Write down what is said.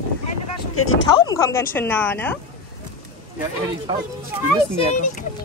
Hier, die Tauben kommen ganz schön nah, ne? Ja, die Tauben. Die müssen ja kommen.